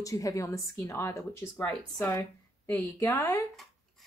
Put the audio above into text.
Too heavy on the skin either, which is great. So there you go.